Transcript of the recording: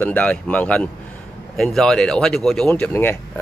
Tình đời, màn hình Android đầy đủ hết cho cô chú anh chị mình nghe.